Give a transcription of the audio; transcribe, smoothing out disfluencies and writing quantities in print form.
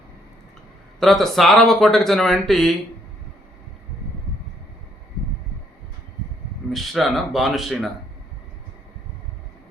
తర్వాత సారవకోటకు చెందినటువంటి మిశ్రానా భానుశ్రీనా?